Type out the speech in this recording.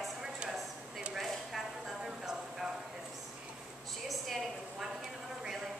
Summer dress with a red patent leather belt about her hips. She is standing with one hand on a railing.